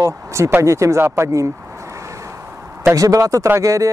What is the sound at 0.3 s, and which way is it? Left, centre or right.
Speech, right.